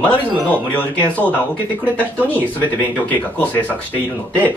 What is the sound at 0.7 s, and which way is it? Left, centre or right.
Speech, centre.